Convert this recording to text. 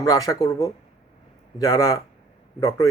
আমরা আশা করব যারা ডক্টর।